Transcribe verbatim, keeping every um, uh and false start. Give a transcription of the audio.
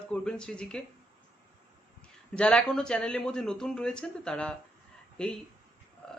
করবেন শ্রীজিকে। যারা এখনো চ্যানেলের মধ্যে নতুন রয়েছেন, তো তারা এই।